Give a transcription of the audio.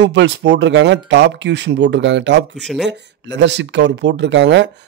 Pulse போட்டிருக்காங்க. Top கியூஷன் போட்டிருக்காங்க. Top cushion leather seat cover போட்டிருக்காங்க.